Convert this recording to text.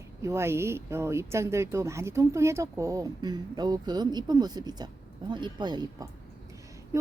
요 아이 입장들도 많이 통통해졌고, 러우금 이쁜 모습이죠. 이뻐요, 이뻐.